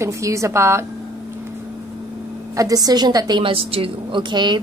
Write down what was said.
Confused about a decision that they must do, okay?